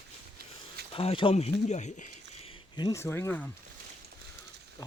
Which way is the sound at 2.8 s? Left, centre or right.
Centre.